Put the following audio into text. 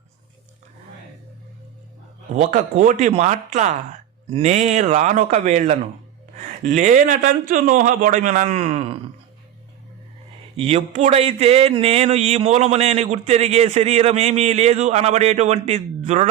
1 కోటి మాట్ల నే రానొక వేళ్లను లేనటంచు నోహ బొడమినన్. ఎప్పుడైతే నేను ఈ మూలము లేని గుర్తెరిగే శరీరం ఏమీ లేదు అనబడేటువంటి దృఢ.